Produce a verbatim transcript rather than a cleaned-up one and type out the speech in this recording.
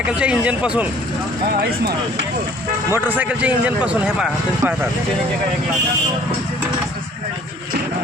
सायकलच्या इंजिनपासून, मोटरसायकलच्या इंजिनपासून हे पहा, तुम्ही पाहतात.